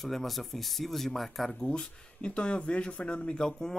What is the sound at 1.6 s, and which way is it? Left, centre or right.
Speech, left.